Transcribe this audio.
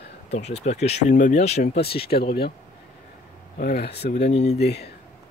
Attends, j'espère que je filme bien, je sais même pas si je cadre bien. Voilà, ça vous donne une idée.